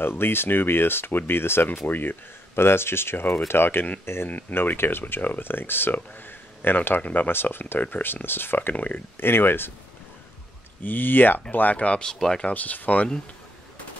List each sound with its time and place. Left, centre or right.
0.0 s speech: left
4.3 s speech: left
4.6 s speech: left
7.0 s speech: left
7.2 s speech: left
8.7 s speech: left
9.2 s speech: left
10.8 s speech: left; by 12.4 s centre
12.4 s speech: left